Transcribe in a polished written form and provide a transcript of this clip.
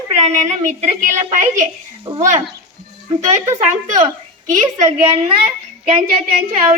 प्राण्यांना मित्र केलं पाहिजे. व तो तो सांगतो की सगळ्यांना त्यांच्या त्यांच्या.